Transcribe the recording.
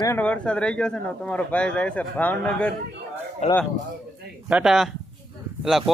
Friend, વરસાદ રહી ગયો છે ને તમારો ભાઈ જાય છે ભાવનગર. હલો, ટાટા. એટલે.